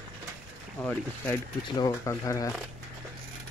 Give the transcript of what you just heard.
और इस साइड कुछ लोगों का घर है।